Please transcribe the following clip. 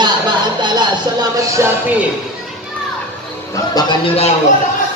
Maantala. Salamat, Shopee. Bakbakan nyo raw.